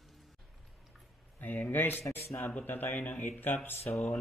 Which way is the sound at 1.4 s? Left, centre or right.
Left.